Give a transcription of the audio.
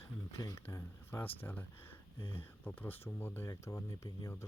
Piękne chwasty, ale po prostu młode, jak to ładnie, pięknie.